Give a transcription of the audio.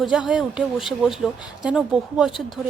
সোজা হয়ে উঠে বসে বসলো, যেন বহু বছর ধরে।